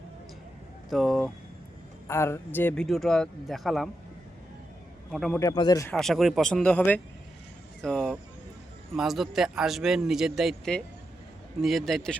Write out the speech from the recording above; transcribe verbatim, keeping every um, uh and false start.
তো আর যে ভিডিওটা দেখালাম মোটামুটি আপনাদের আশা করি পছন্দ হবে। তো মাছ ধরতে আসবেন নিজের দায়িত্বে, নিজের দায়িত্বে।